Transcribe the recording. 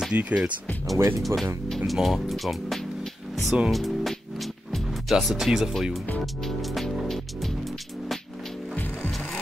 Decals, I'm waiting for them and more to come. So, just a teaser for you.